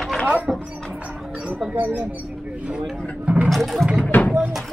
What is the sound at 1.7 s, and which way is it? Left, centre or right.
Speech, right.